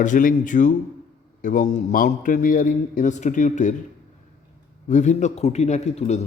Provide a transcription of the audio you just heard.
দার্জিলিং জু এবং মাউন্টেনিয়ারিং ইনস্টিটিউটের বিভিন্ন খুঁটিনাটি তুলে।